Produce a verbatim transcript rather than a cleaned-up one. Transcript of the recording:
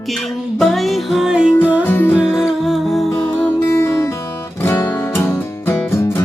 กิ่งใบให้งดงาม